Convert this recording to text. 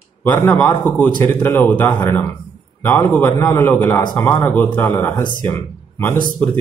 వర్ణ మార్పుకు చరిత్రలో ఉదాహరణం. 4 వర్ణాలలో గల సమాన గోత్రాల రహస్యం మనుస్మృతి.